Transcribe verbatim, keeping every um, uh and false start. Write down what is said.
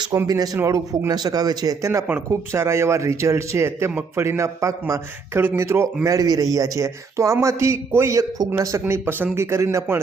કોમ્બિનેશનવાળું ફૂગનાશક આવે છે, તેના પણ ખૂબ સારા એવા રિઝલ્ટ છે તે મગફળીના પાકમાં ખેડૂત મિત્રો મેળવી રહ્યા છે. તો આમાંથી કોઈ એક ફૂગનાશકની પસંદગી કરીને પણ.